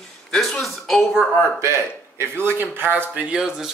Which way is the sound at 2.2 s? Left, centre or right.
Right.